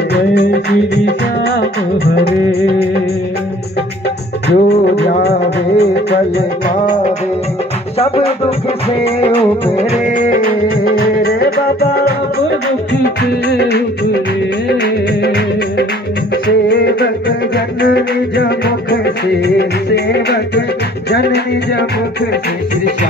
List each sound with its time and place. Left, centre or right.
0.1 s music: left
4.5 s music: left
9.0 s music: left
10.1 s music: left
13.2 s music: left
16.4 s music: left